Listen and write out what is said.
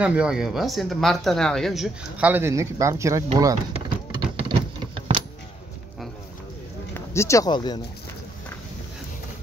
Bu yog'iga emas, endi martdan yog'iga shu холодильник baribir kerak bo'ladi. Mana. Jicha qoldi yana.